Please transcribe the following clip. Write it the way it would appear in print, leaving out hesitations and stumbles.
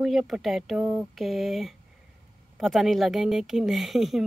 ये पोटैटो के पता नहीं लगेंगे कि नहीं।